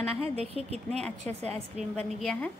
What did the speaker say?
है। देखिए कितने अच्छे से आइसक्रीम बन गया है।